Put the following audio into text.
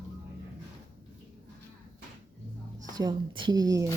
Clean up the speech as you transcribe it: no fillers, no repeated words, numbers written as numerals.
จอมเทียน